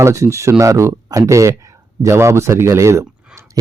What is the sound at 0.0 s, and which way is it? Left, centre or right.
A man's voice, right.